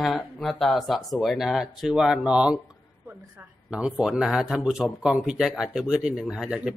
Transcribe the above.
ฮะหน้าตาสะสวยนะฮะชื่อว่าน้อง ฝนค่ะ น้องฝนนะฮะท่านผู้ชมกล้องพี่แจ็คอาจจะมืดนิดหนึ่งนะฮะอยากจะ